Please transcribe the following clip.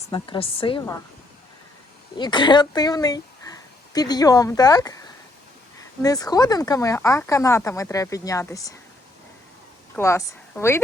Красива і креативний підйом, так? Не сходинками, а канатами треба піднятися. Клас. Вийде?